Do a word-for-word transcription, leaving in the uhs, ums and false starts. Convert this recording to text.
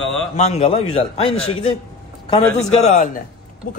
Mangala güzel. Aynı Evet. şekilde kanadı ızgara Yani kanat. haline. Bu